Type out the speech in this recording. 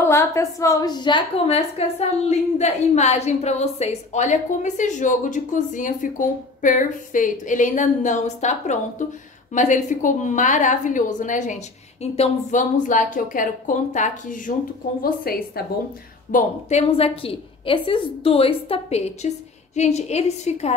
Olá pessoal, já começo com essa linda imagem para vocês. Olha como esse jogo de cozinha ficou perfeito. Ele ainda não está pronto, mas ele ficou maravilhoso, né, gente? Então vamos lá que eu quero contar aqui junto com vocês, tá bom? Bom, temos aqui esses dois tapetes. Gente, eles ficaram